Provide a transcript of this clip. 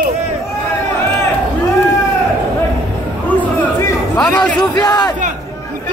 Vamos, Soufiane.